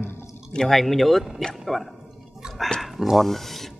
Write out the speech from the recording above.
Nhiều hành với nhiều ớt đẹp các bạn ạ. Ngon.